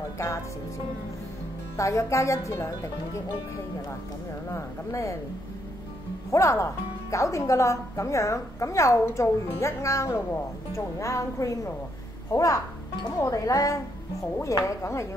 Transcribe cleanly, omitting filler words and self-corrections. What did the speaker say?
再加少少，大約加1至2滴已經 OK 㗎啦，咁樣啦，咁咧好啦嗱，搞掂㗎啦，咁樣，咁又做完一罌咯喎，做完一罌 cream 咯喎，好啦，咁我哋咧好嘢，梗係要。